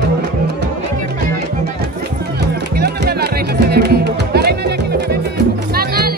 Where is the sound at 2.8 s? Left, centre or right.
Right.